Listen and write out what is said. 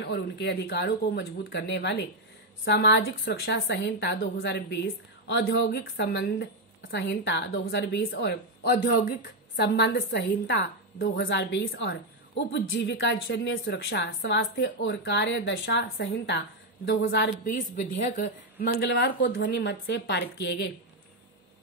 और उनके अधिकारों को मजबूत करने वाले सामाजिक सुरक्षा संहिता 2020, औद्योगिक संबंध संहिता 2020 और औद्योगिक संबंध संहिता 2020 और उपजीविका जन्य सुरक्षा, स्वास्थ्य और कार्य दशा संहिता 2020 विधेयक मंगलवार को ध्वनि मत से पारित किए गए।